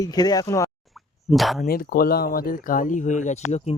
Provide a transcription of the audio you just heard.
ঘেরে এখনো ধানের কলা আমাদের কালই হয়ে গেছিলো, কিন্তু।